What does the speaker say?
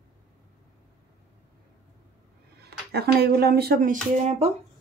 এখন এইগুলো আমি সব মিশিয়ে নেব।